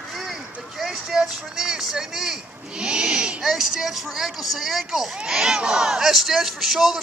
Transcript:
Knee. The K stands for knee, say knee. Knee. A stands for ankle, say ankle. Ankle. S stands for shoulder.